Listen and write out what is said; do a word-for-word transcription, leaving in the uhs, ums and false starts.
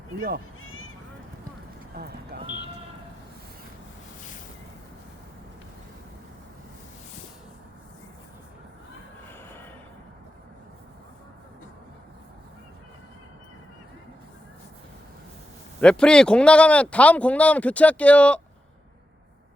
올려. 아, 까비. Referee 공 나가면 다음 공 나가면 교체할게요.